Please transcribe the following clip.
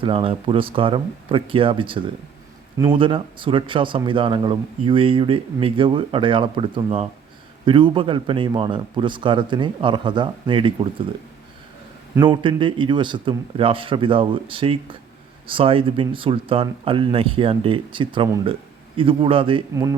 ാണ് പുരസ്കാരം പ്രഖ്യാപിച്ചത്. നൂതന സുരക്ഷാ സംവിധാനങ്ങളും UAEയുടെ മികവ് അടയാളപ്പെടുത്തുന്ന രൂപകൽപ്പനയുമാണ് പുരസ്കാരത്തിന് അർഹത നേടിക്കൊടുത്തത്. നോട്ടിന്റെ ഇരുവശത്തും രാഷ്ട്രപിതാവ് Sheikh Zayed bin Sultan Al നഹ്യാന്റെ ചിത്രമുണ്ട്. ഇതുകൂടാതെ മുൻ.